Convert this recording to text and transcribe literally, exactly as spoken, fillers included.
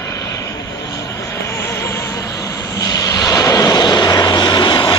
(no speech)